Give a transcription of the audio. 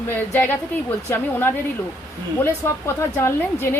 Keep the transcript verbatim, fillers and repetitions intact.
জায়গা থেকেই বলছি, আমি ওনাদেরই লোক বলে সব কথা জানলেন, জেনে।